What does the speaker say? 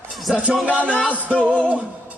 Zaciąga nas w dół.